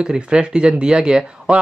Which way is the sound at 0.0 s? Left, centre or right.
Centre.